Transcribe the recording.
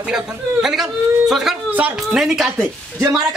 निकाल निकाल सोच कर। सर नहीं निकालते जे मारा।